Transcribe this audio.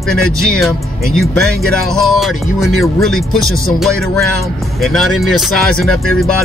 In that gym and you bang it out hard and you in there really pushing some weight around and not in there sizing up everybody.